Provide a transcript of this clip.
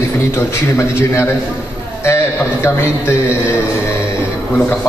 Definito il cinema di genere, è praticamente quello che ha fatto.